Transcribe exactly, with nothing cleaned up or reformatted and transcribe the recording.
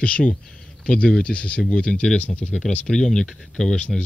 Пишу, подивитесь, если будет интересно. Тут как раз приемник КВшный.